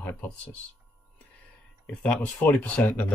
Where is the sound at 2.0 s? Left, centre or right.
Left.